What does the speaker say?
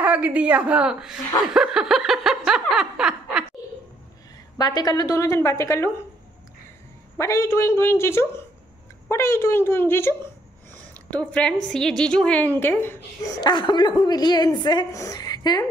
हक दिया। बातें कर लो दोनों जन, बातें कर लो। What are you doing doing जीजू, what are you doing doing जीजू। तो फ्रेंड्स ये जीजू हैं इनके, आप लोग मिलिए इनसे हैं।